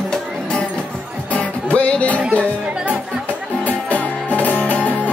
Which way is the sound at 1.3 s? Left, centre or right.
Left.